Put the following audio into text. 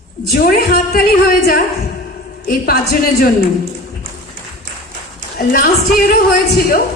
জোরে হাততালি হয়ে যাক এই পাঁচজনের জন্য। লাস্ট ইয়ারও হয়েছিল।